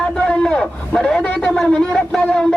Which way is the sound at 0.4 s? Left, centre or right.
Centre.